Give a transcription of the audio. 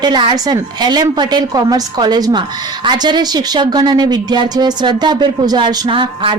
Arts and LM Patel commerce કોલેજમાં આચાર્ય, શિક્ષકગણ અને વિદ્યાર્થીઓએ શ્રદ્ધાભેર પૂજા અર્ચના.